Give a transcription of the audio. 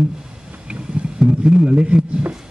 ומתחילים ללכת.